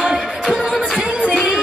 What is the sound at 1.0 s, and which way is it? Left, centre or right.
Music, centre.